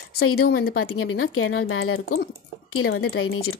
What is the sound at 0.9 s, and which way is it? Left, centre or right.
Speech, left.